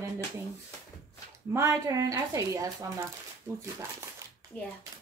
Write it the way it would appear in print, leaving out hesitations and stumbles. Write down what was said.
Into things. My turn. I say yes on the Bootsy Pops. Yeah.